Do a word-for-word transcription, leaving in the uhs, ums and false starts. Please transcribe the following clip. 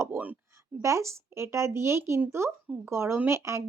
লবণ। ব্যাস, এটা দিয়েই কিন্তু গরমে এক।